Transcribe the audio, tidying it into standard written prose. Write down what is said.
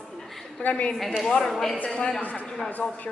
But I mean, the water when it's cleansed, you know, it's all pure.